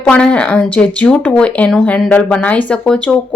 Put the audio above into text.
પણ જે જ્યુટ હોય એનું હેન્ડલ બનાવી શકો છો.